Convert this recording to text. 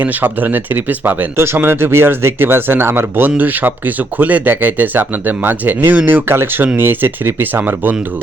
এখানে সব ধরনের থ্রি পিস পাবেন। তো সম্মানিত ভিউয়ার্স, দেখতে পাচ্ছেন আমার বন্ধু সবকিছু খুলে দেখাইতেছে আপনাদের মাঝে। New new collection নিয়েছে থ্রি পিস আমার বন্ধু।